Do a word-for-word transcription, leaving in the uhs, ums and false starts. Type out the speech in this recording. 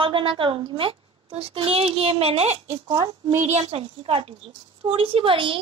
और गन्ना करूँगी मैं, तो उसके लिए ये मैंने एक और मीडियम साइज की काटी है, थोड़ी सी बड़ी है।